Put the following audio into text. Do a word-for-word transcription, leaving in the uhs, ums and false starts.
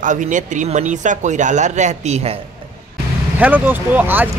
अभिनेत्री मनीषा कोइराला रहती है। हेलो दोस्तों, आज की।